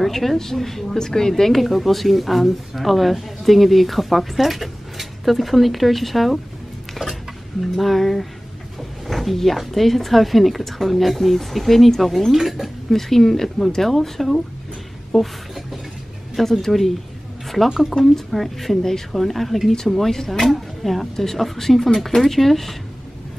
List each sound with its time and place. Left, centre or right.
0.0 s a woman's voice: centre
0.9 s a woman's voice: centre
1.3 s a woman's voice: centre
7.6 s a woman's voice: centre
12.3 s speech: centre
12.9 s a woman's voice: centre
15.1 s a sound: centre
16.6 s a woman's voice: centre
17.9 s a woman's voice: centre